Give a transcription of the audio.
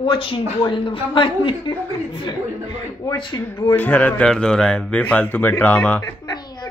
Очень больно, Ваня. Пуговицы больно, Ваня. Очень больно. कह रहा दर्द हो रहा है, बेफालतू में ड्रामा।